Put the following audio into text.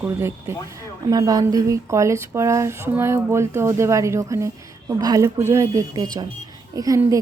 দেখতে। আমার বান্ধবী কলেজ পড়ার সময়ও বলতো ওদের বাড়ির ওখানে খুব ভালো পুজো হয়, দেখতে চল। এখানে।